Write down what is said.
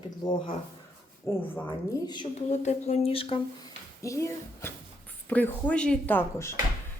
Підлога у ванні, щоб було тепло ніжкам. І в прихожій також.